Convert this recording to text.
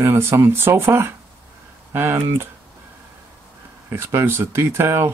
And some sulfur and expose the detail.